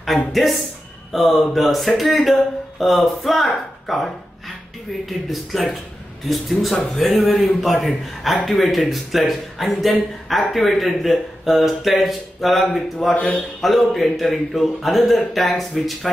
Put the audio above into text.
And this the settled floc called activated sludge. These things are very, very important. Activated sludge, and then activated sludge along with water allowed to enter into another tanks which